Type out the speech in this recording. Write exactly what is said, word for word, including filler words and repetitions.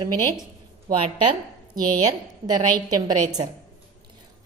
Germinate, water, air, the right temperature.